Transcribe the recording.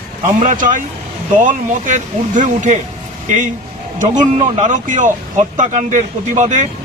আমরা চাই দল মতের ঊর্ধ্বে উঠে এই জঘন্য নারকীয় হত্যাকাণ্ডের প্রতিবাদে।